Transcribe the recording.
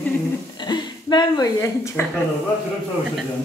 Ben boyayacağım. Ortalığı batırıp savuşturacağım.